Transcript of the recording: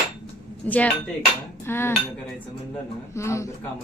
ज्या माहितीये का, हा. लग्न करायचं म्हणलं ना, अगोदर काम.